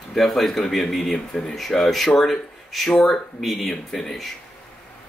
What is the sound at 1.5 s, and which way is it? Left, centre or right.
Speech, centre.